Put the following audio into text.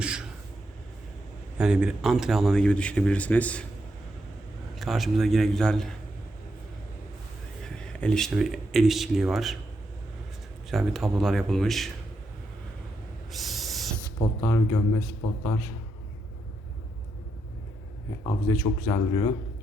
Yani bir antre alanı gibi düşünebilirsiniz. Karşımıza yine güzel el işlemi, el işçiliği var. Güzel bir tablolar yapılmış. Spotlar, gömme spotlar. Avize çok güzel duruyor.